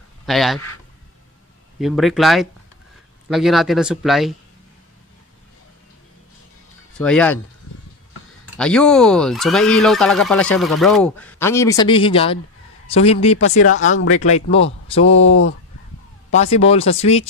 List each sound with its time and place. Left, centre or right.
0.3 s speech: centre
1.8 s speech: centre
7.0 s speech: centre
8.5 s speech: centre
13.8 s speech: left
14.2 s a man's voice: centre
15.0 s speech: left
16.3 s speech: centre